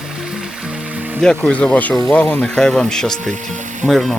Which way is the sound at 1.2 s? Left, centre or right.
Centre.